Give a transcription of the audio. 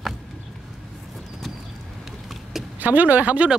Không xuống được, không xuống được.